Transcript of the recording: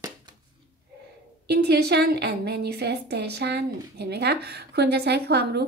Intuition and Manifestation เห็นไหมคะ คุณจะใช้ความรู้